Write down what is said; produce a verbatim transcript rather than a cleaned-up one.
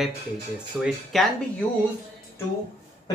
Web pages. So it can be used to